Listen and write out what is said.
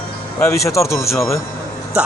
Pojawi się tor drużynowy.